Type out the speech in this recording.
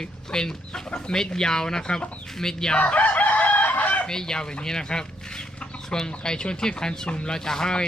เป็น เม็ดยาวนะครับ เม็ดยาว เม็ดยาวแบบนี้นะครับ ส่วนไก่ชนที่ขันสูงเราจะให้